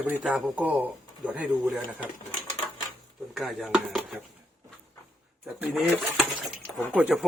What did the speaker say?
บริตาผมก็หยอดให้ดูแล้วนะครับ ต้นกล้ายางนานะครับ แต่ปีนี้ ผมก็จะ